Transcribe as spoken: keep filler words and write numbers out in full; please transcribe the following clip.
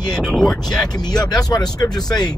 Yeah, the Lord jacking me up. That's why the scriptures say,